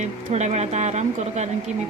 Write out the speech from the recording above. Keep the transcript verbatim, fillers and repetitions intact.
थोडा वेळ आता आराम करू, कारण की मी.